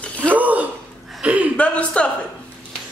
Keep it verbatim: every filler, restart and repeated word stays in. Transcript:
Beverly, stuff it.